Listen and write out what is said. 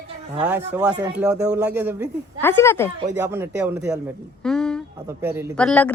હા, 125 લેવો તો એવું લાગે છે પ્રીતિ. હાચી વાત હે. કોઈ દી આપણને ટેવ નથી હેલ્મેટની. આ તો પહેરી લીધું. પર લગ.